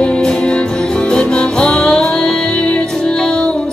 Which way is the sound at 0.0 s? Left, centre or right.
Centre.